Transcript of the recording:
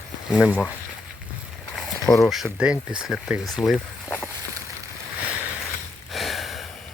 Нема. Хороший день після тих злив.